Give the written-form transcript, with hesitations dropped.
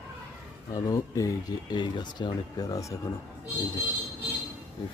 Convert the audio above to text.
আরও এই যে এই গাছটা অনেক পেয়ারা আছে এখনো, এই যে।